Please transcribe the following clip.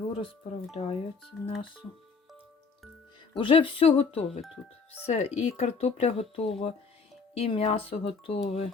Розправляю це м'ясо. Уже все готове тут. Все, і картопля готова, і м'ясо готове.